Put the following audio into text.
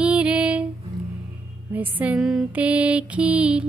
રે, વસંતે ખીલી.